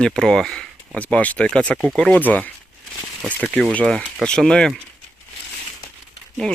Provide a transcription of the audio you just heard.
Дніпро. Ось бачите, яка ця кукурудза. Ось такі вже качани. Ну,